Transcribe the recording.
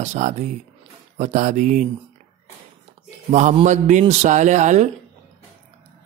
असहाबिही व ताबीईन। मोहम्मद बिन सालेह अल।